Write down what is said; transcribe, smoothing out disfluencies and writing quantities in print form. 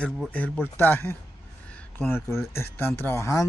el voltaje con el que están trabajando.